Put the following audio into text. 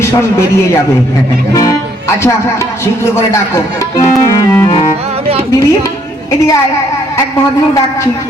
ভীষণ বেরিয়ে যাবে। আচ্ছা, শীঘ্র করে ডাকো। দিদি, এদিকে আয়, এক ভদ্রলোক ডাকছি।